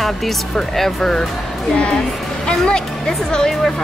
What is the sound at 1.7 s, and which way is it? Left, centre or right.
A woman's voice, left.